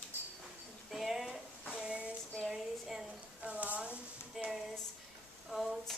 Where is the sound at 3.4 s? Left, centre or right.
Right.